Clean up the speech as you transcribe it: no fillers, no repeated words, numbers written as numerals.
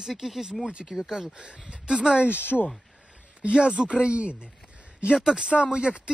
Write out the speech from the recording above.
З якихось мультиків. Я кажу: "Ти знаєш що? Я з України. Я так само, як ти."